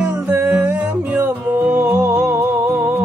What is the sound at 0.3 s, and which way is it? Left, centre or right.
Music, right.